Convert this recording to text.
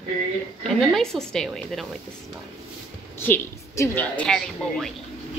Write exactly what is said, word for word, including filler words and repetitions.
And the mice will stay away. They don't like the smell. Kitties, do that, teddy boy.